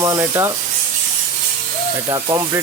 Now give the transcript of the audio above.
এটা কমপ্লিট।